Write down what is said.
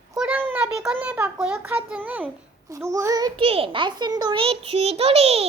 호랑나비 꺼내봤고요. 카드는 놀쥐, 날쌘돌이, 쥐돌이.